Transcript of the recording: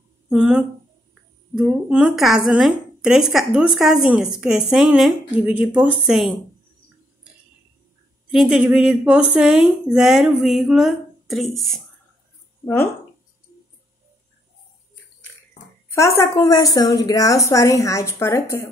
Uma casa, né? Duas casinhas, que é 100, né? Dividir por 100. 30 dividido por 100, 0,3. Bom? Faça a conversão de graus Fahrenheit para Kelvin.